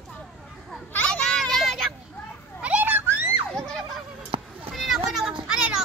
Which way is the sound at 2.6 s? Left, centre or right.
Right.